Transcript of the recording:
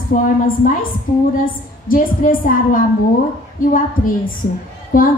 Formas mais puras de expressar o amor e o apreço. Quando